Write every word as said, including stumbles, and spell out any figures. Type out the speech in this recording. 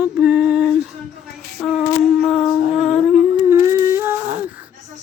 Ang mga.